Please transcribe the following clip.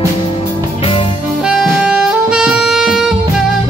(no speech)